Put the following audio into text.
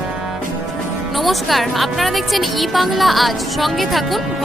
নমস্কার, আপনারা দেখছেন ই বাংলা আজ, সঙ্গে থাকুন।